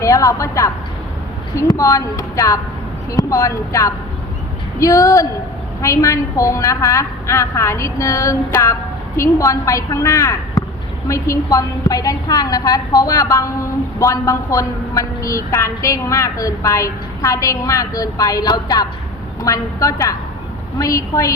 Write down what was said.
แล้วเราก็จับ ทิ้งบอลจับทิ้งบอลจับ ยื่นให้มั่นคงนะคะอาขานิดนึงจับทิ้งบอลไปข้างหน้า ไม่ทิ้งบอลไปด้านข้างนะคะ เพราะว่าบางบอลบางคนมันมีการเด้งมากเกินไป ถ้าเด้งมากเกินไป เราจับมันก็จะ ไม่ค่อย